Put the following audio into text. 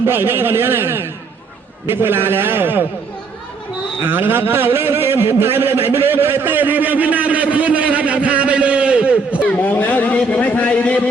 บ่อยแน่ตอนนี้แหละ เรียกเวลาแล้ว เอาละครับเป่าเริ่มเกมผมพายไปเลยไหนไม่รู้ไปเต้ทีเดียวขึ้นหน้าไปเลยขึ้นเลยครับหลังคาไปเลย มองแล้วดีๆผมให้ใครดี